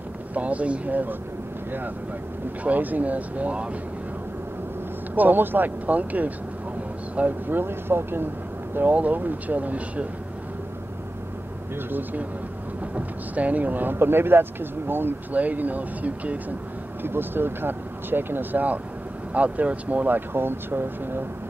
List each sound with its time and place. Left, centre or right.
0.3 s speech: right
2.6 s speech: right
5.1 s speech: right
8.7 s speech: right
11.9 s speech: right
15.3 s speech: right
17.0 s speech: right